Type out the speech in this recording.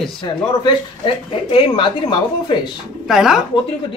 হ্যাঁ, নর ফ্রেশ, এই মাদির মা বাবাও ফ্রেশ। তাই না? অতিরিক্ত।